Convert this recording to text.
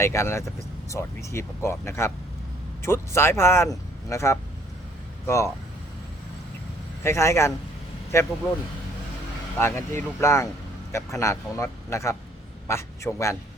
กันเราจะไปสอนวิธีประกอบนะครับ ชุดสายพานนะครับ ก็ คล้ายๆกันแทบทุกรุ่น ต่างกันที่รูปร่างกับขนาดของน็อตนะครับไปชมกัน